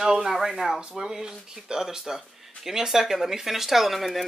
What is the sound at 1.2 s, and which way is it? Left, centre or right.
Speech, centre.